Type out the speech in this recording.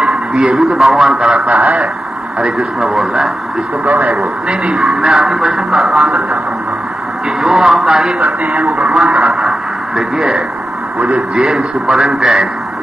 ये भी तो भगवान कराता है, हरे कृष्ण बोलना है, इसको क्यों नहीं बोलते? नहीं, मैं आपके क्वेश्चन का आंसर चाहता हूँ कि जो आप कार्य करते हैं वो भगवान कराता है। देखिए, वो जो जेल सुपरिटेंडेंट।